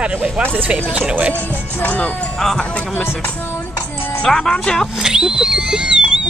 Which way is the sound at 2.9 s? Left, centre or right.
Left.